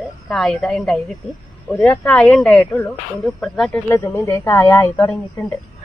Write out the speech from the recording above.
കായ ഉണ്ടായി കിട്ടി. ഒരു കായ ഉണ്ടായിട്ടുള്ളൂ. ഇതിന്റെ ഇപ്പുറത്ത് നട്ടിട്ടുള്ള ഇതും ഇതേ കായ ആയി തുടങ്ങിയിട്ടുണ്ട്.